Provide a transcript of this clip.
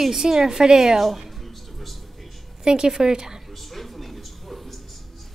Senor Fadeo. Thank you for your time.